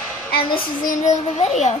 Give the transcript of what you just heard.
And this is the end of the video.